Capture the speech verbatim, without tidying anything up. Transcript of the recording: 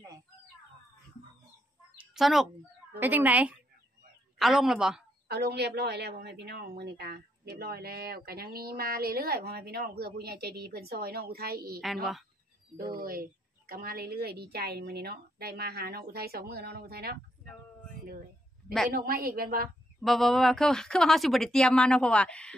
สนุกเป็นจังได เอาลงแล้วบ่ เอาลงเรียบร้อยแล้วพ่อแม่พี่น้องมื้อนี้กาเรียบร้อยแล้วก็ยังมีมาเรื่อยๆพ่อแม่พี่น้องเพื่อผู้ใหญ่ใจดีเพิ่นซอยน้องอุทัยอีก แอนบ่ โดยก็มาเรื่อยๆดีใจมื้อนี้เนาะได้มาหาน้องอุทัยสองมื้อเนาะน้องอุทัยเนาะ โดย โดย แบบ เป็นนกมาอีกแม่นบ่ บ่บ่บ่คือคือว่าเฮาสิบ่ได้เตรียมมาเนาะเพราะว่า